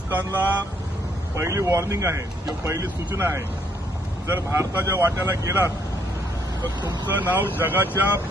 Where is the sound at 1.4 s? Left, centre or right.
Right.